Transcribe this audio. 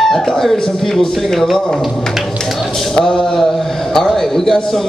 I thought I heard some people singing along. All right, we got some.